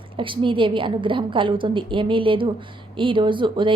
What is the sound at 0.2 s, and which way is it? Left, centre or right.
A woman's voice, right.